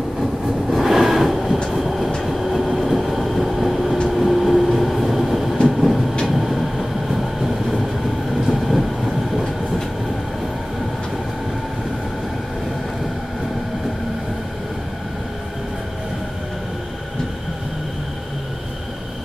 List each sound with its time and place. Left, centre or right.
0.2 s train: centre
8.5 s vehicle: centre